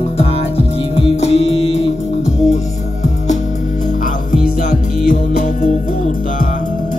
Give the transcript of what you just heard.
Vontade de viver, moça, avisa que eu não vou voltar.